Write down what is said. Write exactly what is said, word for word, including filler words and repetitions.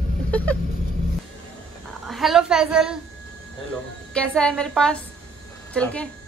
Hello Faizal. Hello. कैसा है मेरे पास चल के?